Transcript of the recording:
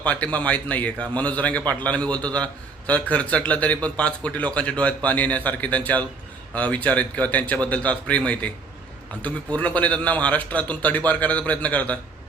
पाठिंबा माहीत नाही आहे का? मनोज जरांगे पाटलांना मी बोलतो तर खर्चटलं तरी पण 5 कोटी लोकांच्या डोळ्यात पाणी येण्यासारखे त्यांच्या विचार आहेत किंवा त्यांच्याबद्दलचं आज प्रेम आहे ते. आणि तुम्ही पूर्णपणे त्यांना महाराष्ट्रातून तडीपार करायचा प्रयत्न करता.